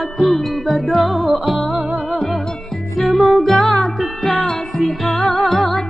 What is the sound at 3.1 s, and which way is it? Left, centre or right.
Music, centre.